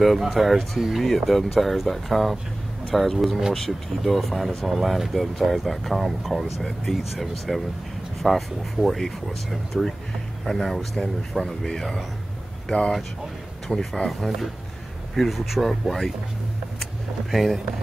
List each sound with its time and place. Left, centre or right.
0.0 s speech: centre
12.6 s speech: centre
16.8 s vehicle: centre